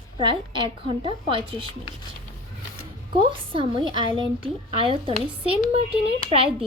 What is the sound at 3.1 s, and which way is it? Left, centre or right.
A woman's voice, right.